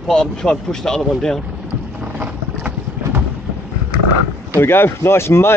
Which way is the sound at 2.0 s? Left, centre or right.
Centre.